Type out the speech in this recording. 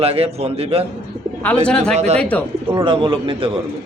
লাগে ফোন দিবেন। আলোচনা থাকবে, তাই তো? তুলনামূলক নিতে পারবে।